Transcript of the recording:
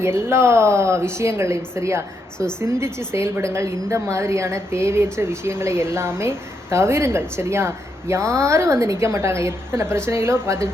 எல்லா விஷயங்களையும், சரியா? ஸோ சிந்திச்சு செயல்படுங்கள். இந்த மாதிரியான தேவையற்ற விஷயங்களை எல்லாமே தவிருங்கள், சரியா? யாரும் வந்து நிற்க மாட்டாங்க. எத்தனை பிரச்சனைகளோ பார்த்துக்கிட்டு.